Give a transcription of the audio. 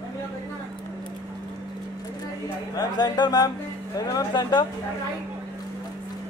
Ma'am centre, ma'am Kareena ma'am centre.